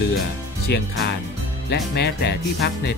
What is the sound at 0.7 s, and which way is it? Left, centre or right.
Speech, left.